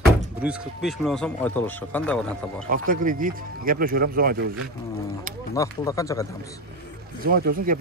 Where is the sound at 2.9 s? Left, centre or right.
Right.